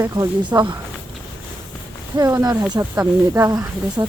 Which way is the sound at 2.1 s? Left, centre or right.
Centre.